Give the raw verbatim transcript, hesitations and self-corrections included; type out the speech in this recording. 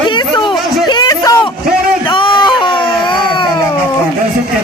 พี่สุพี่สุ โอ้โห เบอร์สิบเจ็ด.